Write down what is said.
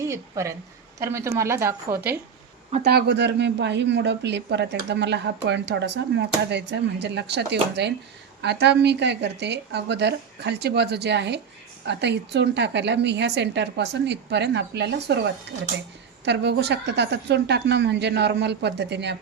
इथपर्यंत. तर मी तुम्हाला दाखवते. आता अगोदर मी बाही मुडपली, परत एकदा मला हा पॉईंट थोडासा मोठा द्यायचा आहे, म्हणजे लक्षात येऊन जाईल. आता मी काय करते, अगोदर खालची बाजू जी आहे आता ही चून टाकायला मी ह्या सेंटरपासून इथपर्यंत आपल्याला सुरुवात करते. तर बघू शकतात, आता चून टाकणं म्हणजे नॉर्मल पद्धतीने.